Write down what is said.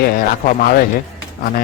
રાખવામાં આવે છે અને.